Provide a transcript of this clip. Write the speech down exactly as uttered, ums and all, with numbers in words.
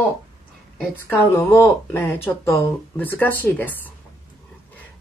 使うのも、えー、ちょっと難しいです。